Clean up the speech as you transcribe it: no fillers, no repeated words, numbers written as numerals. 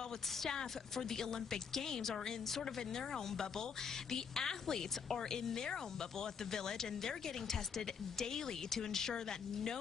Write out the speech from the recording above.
With staff for the Olympic Games are in sort of in their own bubble. The athletes are in their own bubble at the village, and they're getting tested daily to ensure that no